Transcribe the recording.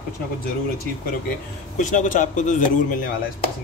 कुछ ना कुछ ज़रूर अचीव करोगे, कुछ ना कुछ आपको तो ज़रूर मिलने वाला है इस पर्सन।